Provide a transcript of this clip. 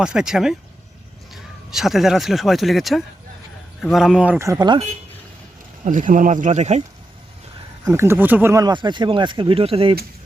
মাছ পাচ্ছি আমি, সাথে যারা ছিল সবাই চলে গেছে। এবার আমি আর উঠার পালা। দেখে আমার মাছগুলো দেখাই। আমি কিন্তু প্রচুর পরিমাণ মাছ পাইছি এবং আজকের ভিডিওতে যে